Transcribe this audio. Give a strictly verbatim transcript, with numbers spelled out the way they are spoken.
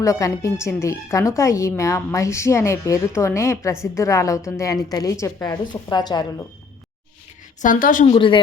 కనిపించింది కనుక ఈమె మహిషి అనే పేరుతోనే ప్రసిద్ధురాలవుతుంది అని తెలియచెప్పాడు శుక్రాచార్యులు. సంతోషం గురుదేవ.